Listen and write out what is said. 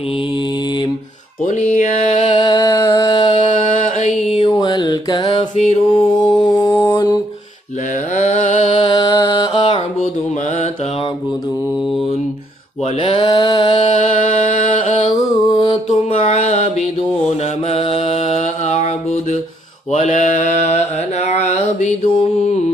قل يا أيها الكافرون لا أعبد ما تعبدون ولا أنتم عابدون ما أعبد ولا أنا عابد.